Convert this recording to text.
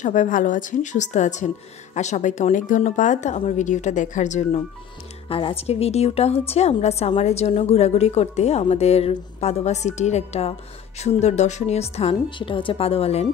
সবাই ভালো আছেন, সুস্থ আছেন। আর সবাইকে অনেক ধন্যবাদ আমার ভিডিওটা দেখার জন্য। আর আজকে ভিডিওটা হচ্ছে আমরা সামারের জন্য ঘোরাঘুরি করতে আমাদের পাদোভা সিটির একটা সুন্দর দর্শনীয় স্থান, সেটা হচ্ছে পাদোভা ল্যান্ড।